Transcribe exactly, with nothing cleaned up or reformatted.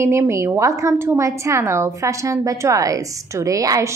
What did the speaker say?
Nimi. Welcome to my channel Fashion by Choice. Today I